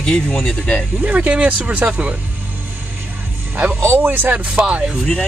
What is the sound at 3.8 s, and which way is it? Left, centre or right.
Speech, right.